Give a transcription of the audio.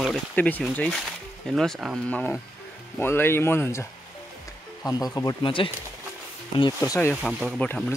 यति बेसी हुन्छ है। हेर्नुहोस्, आम्मामा मलै मल हुन्छ फामफलको बोटमा चाहिँ। अनि यत्रो छ यो फामफलको बोट हाम्रो।